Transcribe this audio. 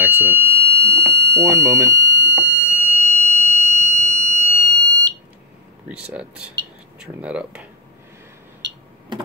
Accident. One moment. Reset. Turn that up.